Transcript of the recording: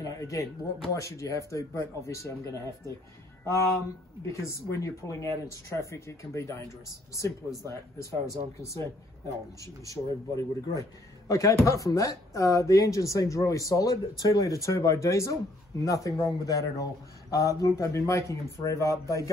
Again, why should you have to? But obviously I'm going to have to. Because when you're pulling out into traffic, it can be dangerous. Simple as that, as far as I'm concerned. And I'm sure everybody would agree. Okay, apart from that, the engine seems really solid. 2-litre turbo diesel, nothing wrong with that at all. Look, they've been making them forever. They